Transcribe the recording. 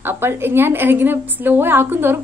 അപ്പോൾ ഞാൻ ഇങ്ങനെ സ്ലോ ആക്കും തോറും.